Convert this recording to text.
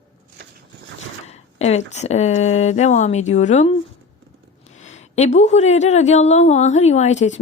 Evet, devam ediyorum. Ebu Hureyre radıyallahu anh'ı rivayet etmiş.